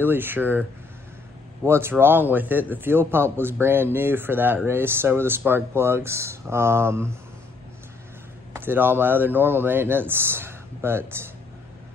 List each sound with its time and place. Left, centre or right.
0.0 s a man's voice: centre
8.5 s a man's voice: centre